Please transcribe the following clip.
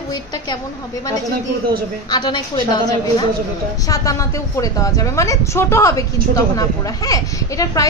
ওয়েটটা কেমন হবে? মানে যদি আটানায় করে দেওয়া যাবে, 8 আনায় করে দেওয়া যাবে না, 7 আনাতেও করে দেওয়া যাবে, মানে ছোট হবে কিন্তু তখন আপুরা। হ্যাঁ, এটার প্রাইস।